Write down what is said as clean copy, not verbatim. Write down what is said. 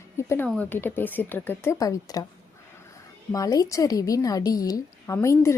இப்போ நான் உங்ககிட்ட பேசிகிட்டு இருக்கிறது பவித்ரா. மலைச்சரிவின் அடியில் அமைந்திருந்த.